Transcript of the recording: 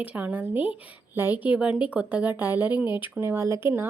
ఛానల్ని లైక్ ఇవ్వండి. కొత్తగా టైలరింగ్ నేర్చుకునే వాళ్ళకి నా